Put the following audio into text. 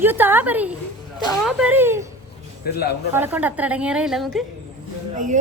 അയ്യോ താബറി താബറി. അവളെ കൊണ്ട് അത്ര ഇടങ്ങേറയില്ല നമുക്ക്.